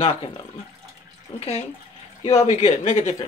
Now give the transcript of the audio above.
Knocking them. Okay? You all be good. Make a difference.